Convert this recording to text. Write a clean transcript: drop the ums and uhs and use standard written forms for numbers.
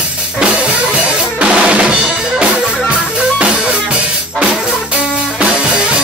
(no speech)